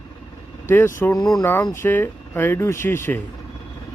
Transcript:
તે છોડનું નામ છે અરડૂસી છે.